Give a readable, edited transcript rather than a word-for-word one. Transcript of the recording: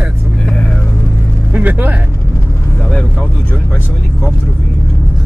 O meu é. Galera, o carro do Johnny parece um helicóptero vindo.